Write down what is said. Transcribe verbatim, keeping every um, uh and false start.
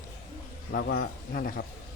เราก็นั่นแหละครับ